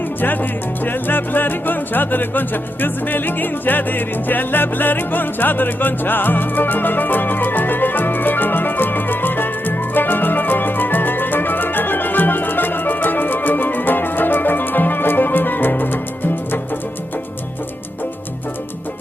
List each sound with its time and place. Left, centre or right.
0.9 s music: left